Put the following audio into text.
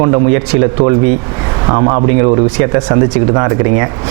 கொண்ட முயற்சியில் தோல்வி, ஆமாம் அப்படிங்கிற ஒரு விஷயத்தை சந்திச்சுக்கிட்டு தான் இருக்கிறீங்க.